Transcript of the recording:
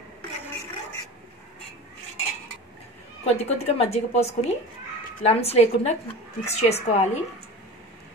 కొద్ది కొద్దిగా మజ్జిగ పోసుకుని లమ్స్ లేకుండా మిక్స్ చేసుకోవాలి.